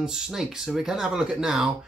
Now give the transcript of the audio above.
Snake. So we're going to have a look at now.